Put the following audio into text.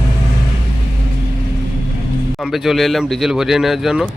পাম্পে চলে এলাম ডিজেল ভরিয়ে নেওয়ার জন্য।